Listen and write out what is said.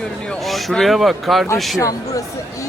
Görünüyor ortam. Şuraya bak kardeşim. Akşam burası.